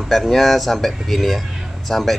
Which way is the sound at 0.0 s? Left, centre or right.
Centre.